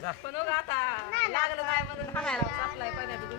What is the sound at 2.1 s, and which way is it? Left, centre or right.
Speech, centre.